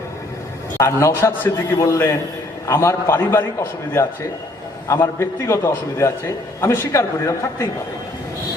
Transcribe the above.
আর নওশাদ সিদ্দিকী বললেন, আমার পারিবারিক অসুবিধা আছে, আমার ব্যক্তিগত অসুবিধা আছে, আমি স্বীকার করি, থাকতেই পারে।